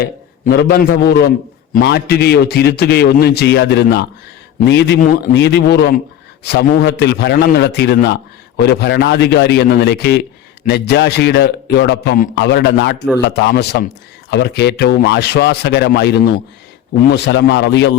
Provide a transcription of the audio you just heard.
നിർബന്ധപൂർവം മാറ്റുകയോ തിരുത്തുകയോ ഒന്നും ചെയ്യാതിരുന്ന, നീതിപൂർവം സമൂഹത്തിൽ ഭരണം നടത്തിയിരുന്ന ഒരു ഭരണാധികാരി എന്ന നിലയ്ക്ക് നജ്ജാഷിയോടൊപ്പം അവരുടെ നാട്ടിലുള്ള താമസം അവർക്ക് ഏറ്റവും ആശ്വാസകരമായിരുന്നു. ഉമ്മു സലമ റളിയല്ലാഹു.